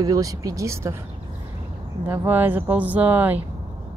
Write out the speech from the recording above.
Велосипедистов. Давай, заползай.